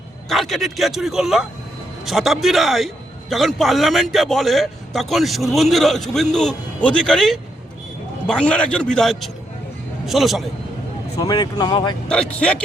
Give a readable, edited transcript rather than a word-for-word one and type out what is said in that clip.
কার credit কে চুরি করলো? শতাব্দী রায় যখন পার্লামেন্টে বলে, তখন শুভেন্দু অধিকারী বাংলার একজন বিধায়ক ছিল 16 সালে। সোমেন একটু নামা ভাই। তাহলে সে।